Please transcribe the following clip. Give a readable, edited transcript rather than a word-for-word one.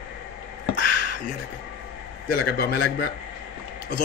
Gyerekek. Tényleg ebbe a melegbe. Az